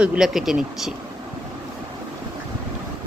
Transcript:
ওইগুলো কেটে নিচ্ছি।